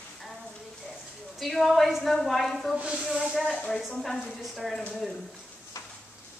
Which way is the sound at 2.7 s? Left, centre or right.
Centre.